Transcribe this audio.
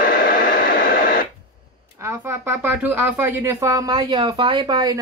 Alpha Papa 2 Alpha Uniform Mike 5 by.